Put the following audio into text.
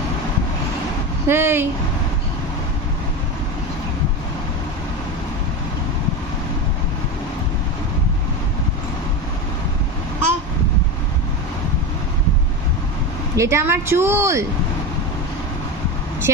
এই এটা আমার চুল।